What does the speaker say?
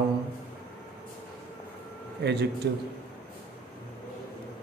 Adjective.